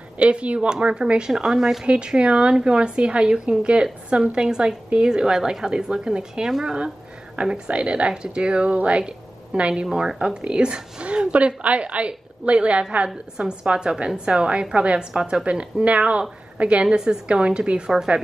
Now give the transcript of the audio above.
If you want more information on my Patreon, if you want to see how you can get some things like these, ooh, I like how these look in the camera. I'm excited. I have to do like 90 more of these. But if I lately I've had some spots open, so I probably have spots open now. Again, this is going to be for February.